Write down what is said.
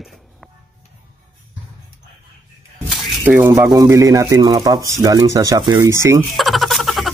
Ito yung bagong bili natin mga paps, galing sa Shopee Racing.